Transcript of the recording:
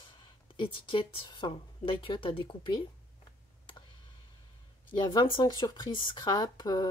Étiquette, enfin, die cut à découper. Il y a 25 surprises scrap.